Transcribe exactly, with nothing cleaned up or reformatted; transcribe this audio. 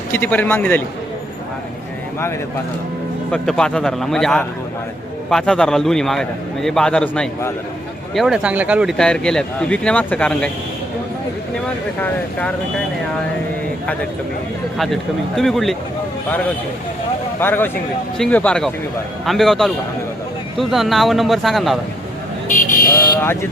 कितीपर्यंत मागणी झाली? मागे पाच हजार. फक्त पाच हजाराला म्हणजे आ- पाच हजाराला दोन्ही मागायच्या, म्हणजे बाजारच नाही. बाजार. एवढ्या चांगल्या कालवडी तयार केल्यात, ते विकण्यामागचं कारण काय? विकण्यामागचं कारण काय नाही, आहे खादट कमी. खादट कमी. तुम्ही कुठले? पारगाव शिंगवे, पारगाव शिंगवे. शिंगवे पारगाव. शिंगवे पारगाव. आंबेगाव तालुका. तुझं नाव, नंबर सांगा ना दादा. अजित.